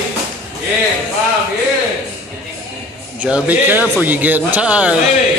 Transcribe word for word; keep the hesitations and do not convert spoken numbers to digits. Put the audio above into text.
Bien, va, bien. Joe, be careful, you're getting tired.